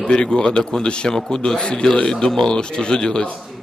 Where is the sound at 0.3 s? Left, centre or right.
Left.